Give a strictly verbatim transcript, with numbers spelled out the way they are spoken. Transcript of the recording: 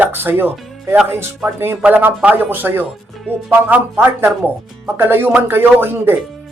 Sa'yo. Kaya ka-inspired, ngayon pa lang ang payo ko sa'yo upang ang partner mo, magkalayo man kayo o hindi,